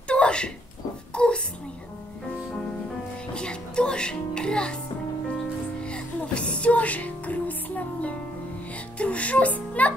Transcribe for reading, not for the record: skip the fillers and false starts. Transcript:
Тоже вкусная, я тоже красная, но все же грустно мне. Тружусь на